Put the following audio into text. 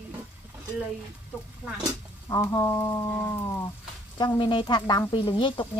លៃទុកខ្លាំង អូហូចឹងមានន័យថាដាំពីល្ងាចទុក។